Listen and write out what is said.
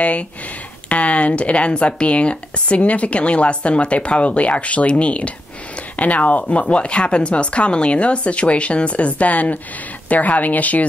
and it ends up being significantly less than what they probably actually need. And now what happens most commonly in those situations is then they're having issues.